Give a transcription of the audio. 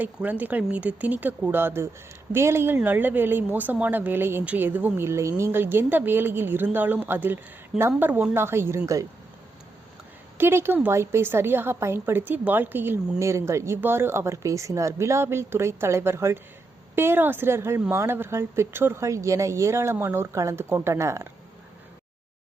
குழந்தைகள் மீது திணிக்கக் கூடாது. வேலையில் நல்ல வேலை, மோசமான வேலை என்று எதுவும் இல்லை. நீங்கள் எந்த வேலையில் இருந்தாலும் அதில் நம்பர் ஒன்னாக இருங்கள். கிடைக்கும் வாய்ப்பை சரியாக பயன்படுத்தி வாழ்க்கையில் முன்னேறுங்கள். இவ்வாறு அவர் பேசினார். விழாவில் துறைத் தலைவர்கள், பேராசிரியர்கள், மாணவர்கள், பெற்றோர்கள் என ஏராளமானோர் கலந்து கொண்டனர்.